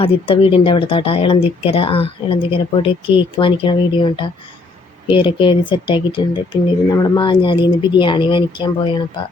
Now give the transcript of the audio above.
ആദ്യത്തെ വീടിന്റെ അവിടുത്തെ എളന്തിക്കര. എളന്തിക്കര പോയിട്ട് കേക്ക് വാങ്ങിക്കണ വീഡിയോ കേട്ടോ. പേരൊക്കെ എഴുതി സെറ്റാക്കിയിട്ടുണ്ട്. പിന്നെ ഇത് നമ്മുടെ മാഞ്ഞാലിയിൽ നിന്ന് ബിരിയാണി വാങ്ങിക്കാൻ പോയാണ്. അപ്പം.